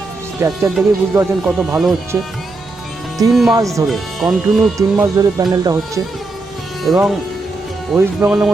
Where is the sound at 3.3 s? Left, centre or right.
Centre.